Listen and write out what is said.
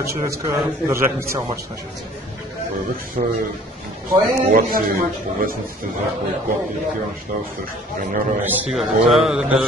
Че днеска държахме цял мач в нашия ръце. Появиха се спекулации по вестниците за бойкот и такива неща срещу треньора. Стига, не.